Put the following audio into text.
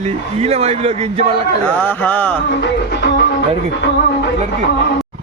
ഈലമായി ഇഞ്ചി. ആഹാ. എടുക്ക്.